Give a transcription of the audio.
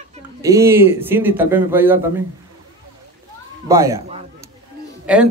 Y Cindy tal vez me puede ayudar también. Vaya.